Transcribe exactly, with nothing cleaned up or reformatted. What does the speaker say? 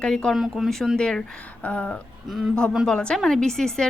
কর্ম কমিশনদের ভবন বলা যায়, মানে বিসিএস এর।